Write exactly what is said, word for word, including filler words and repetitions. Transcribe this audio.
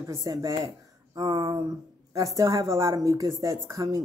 Percent back. Um, I still have a lot of mucus that's coming.